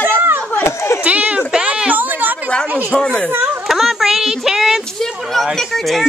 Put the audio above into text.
Dude, Ben. Falling off his face. Round was on there. Come on, Brady, Terrence. Put it on thicker, Terrence.